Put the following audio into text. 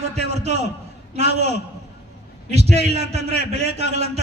ಆಗುತ್ತೆ ಹೊರತು ನಾವು ನಿಷ್ಠೆ ಇಲ್ಲ ಅಂತಂದ್ರೆ ಬೆಳೆಯಕ್ಕಾಗಲ್ಲ ಅಂತ.